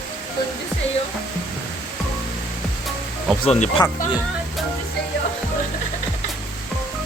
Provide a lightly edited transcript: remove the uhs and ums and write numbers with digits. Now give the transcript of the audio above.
돈 주세요. 없어 이제 팍. 돈 주세요.